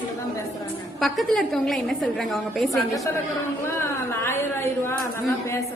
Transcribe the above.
தான் பேசுறாங்க. பக்கத்துல இருக்கவங்க என்ன சொல்றாங்க அவங்க பேசுற இங்கிலீஷ்? பக்கத்துல இருக்கிறவங்களாம் லாயர் ஆயிடுவா, நல்லா பேசுறா.